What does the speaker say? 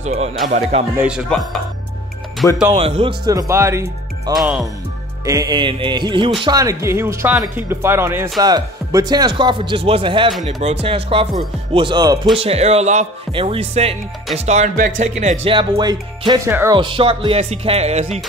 Or not body combinations, but throwing hooks to the body. And he was trying to keep the fight on the inside, but Terence Crawford just wasn't having it, bro. Terence Crawford was pushing Errol off and resetting and starting back, taking that jab away, catching Errol sharply as he